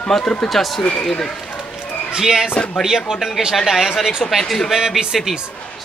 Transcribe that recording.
मात्र 85 रुपये। ये देखिए ये है सर बढ़िया कॉटन के शर्ट आया सर 135 रुपए में 20 से 30।